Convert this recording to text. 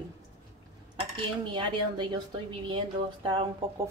Aquí en mi área donde yo estoy viviendo está un poco